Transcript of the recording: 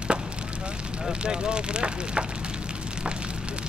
Didn't take long for that, did it?